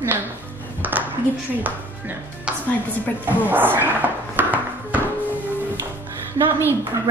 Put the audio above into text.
No. We can trade. No. It's fine, doesn't break the rules. Not me.